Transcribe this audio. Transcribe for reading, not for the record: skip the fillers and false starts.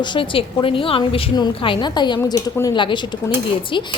অবশ্যই চেক করে নিও। আমি বেশি নুন খাই না, তাই আমি যেটুকুনি লাগে সেটুকুনি দিয়েছি।